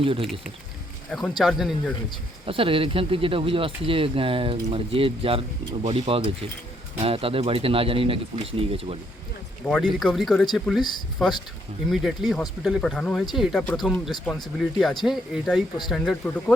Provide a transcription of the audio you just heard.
Injured হয়েছে sir? এখন চারজন ইনজার্ড হয়েছে। আর স্যার, এখান থেকে যেটা অভিযোগ আসছে যে মানে যে যার বডি পাওয়া গেছে, তাদের বাড়িতে না জানিয়ে নাকি পুলিশ নিয়ে গেছে body. Body recovery করেছে police, first immediately হসপিটালে পাঠানো হয়েছে। এটা প্রথম রেসপন্সিবিলিটি আছে, এটাই স্ট্যান্ডার্ড প্রোটোকল।